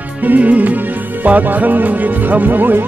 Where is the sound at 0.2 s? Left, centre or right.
Right.